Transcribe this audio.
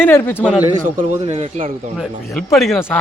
నేర్పించమని ladies ఒక్కరు పోతే నేను ఎట్లా అడుగుతా ఉంటాను? హెల్ప్ అడిగిన.